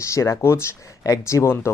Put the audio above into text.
সেরা কোচ, এক জীবন্ত।